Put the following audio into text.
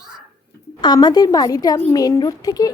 আমাদের বাড়িটা main road থেকে।